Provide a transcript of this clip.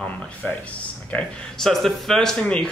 On my face, okay? So that's the first thing that you